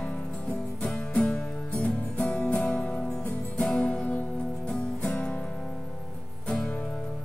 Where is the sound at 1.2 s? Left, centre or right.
Centre.